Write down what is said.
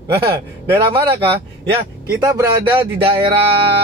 Daerah mana kah? Ya, kita berada di daerah